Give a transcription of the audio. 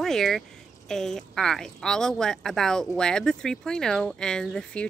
AI, all about Web 3.0 and the future.